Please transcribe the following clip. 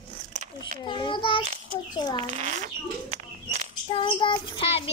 Şöyle. Bir tane daha çikolata var mı? Bir tane daha.